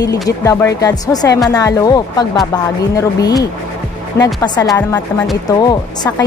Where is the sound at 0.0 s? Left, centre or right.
Centre.